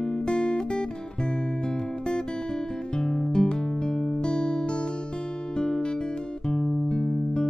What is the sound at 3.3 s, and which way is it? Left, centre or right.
Music, left.